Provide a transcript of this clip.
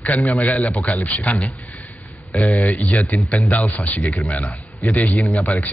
Κάνει μια μεγάλη αποκάλυψη. Κάνει. Για την Πεντάλφα συγκεκριμένα. Γιατί έχει γίνει μια παρεξήγηση.